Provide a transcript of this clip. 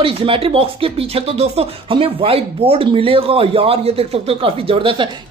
और इस geometry box के पीछे तो दोस्तों हमें व्हाइट बोर्ड मिलेगा यार, ये देख सकते हो काफी जबरदस्त है।